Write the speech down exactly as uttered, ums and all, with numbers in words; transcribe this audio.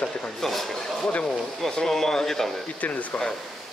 たって感じ。そうですね。まあでも、まあそのまま行けたんで。行ってるんですから。はい。